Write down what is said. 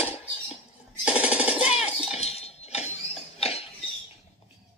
Dead!